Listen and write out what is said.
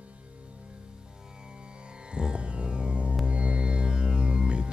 (no speech)